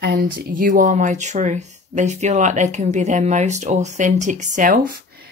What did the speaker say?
And you are my truth. They feel like they can be their most authentic self.